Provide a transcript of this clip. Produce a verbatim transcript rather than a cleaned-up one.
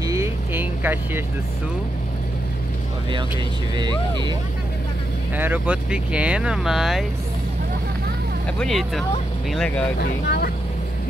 Aqui em Caxias do Sul, o avião que a gente vê aqui. É um aeroporto pequeno, mas é bonito, bem legal aqui.